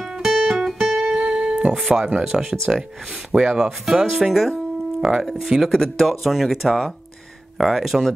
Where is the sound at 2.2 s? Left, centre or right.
Centre.